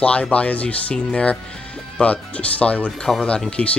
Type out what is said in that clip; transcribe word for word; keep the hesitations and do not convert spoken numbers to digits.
Flyby as you've seen there, but just thought I would cover that in case you